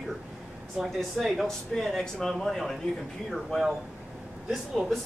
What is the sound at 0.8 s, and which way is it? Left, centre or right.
Speech, centre.